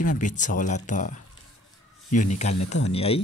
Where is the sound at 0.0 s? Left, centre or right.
Left.